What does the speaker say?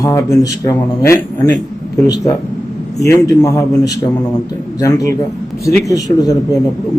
మహాభినిష్క్రమణమే అని పిలుస్తారు. ఏమిటి మహాభినిష్క్రమణం అంటే, జనరల్గా శ్రీకృష్ణుడు చనిపోయినప్పుడు